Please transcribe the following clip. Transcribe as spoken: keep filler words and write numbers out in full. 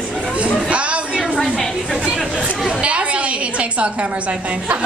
Um, Not really. He takes all comers, I think.